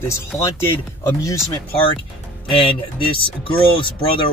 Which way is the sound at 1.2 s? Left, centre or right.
Centre.